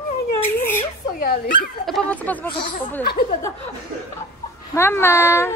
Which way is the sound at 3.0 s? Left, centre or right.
Left.